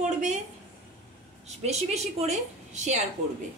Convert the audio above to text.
করবে, বেশি বেশি করে শেয়ার করবে।